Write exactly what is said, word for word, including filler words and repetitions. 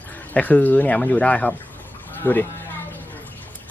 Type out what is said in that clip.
แต่คือเนี่ยมันอยู่ได้ครับ ดูดิ